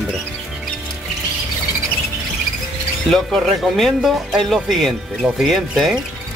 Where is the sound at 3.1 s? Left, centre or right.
Centre.